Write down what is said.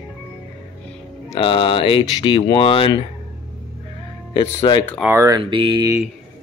HD1. It's like R&B.